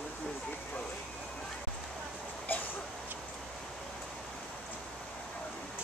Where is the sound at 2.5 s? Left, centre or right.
Left.